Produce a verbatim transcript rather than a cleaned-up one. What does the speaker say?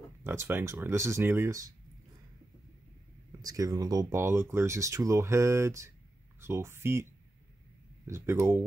That's Fangzor. This is Neleus. Let's give him a little bollock. There's his two little heads, his little feet, his big old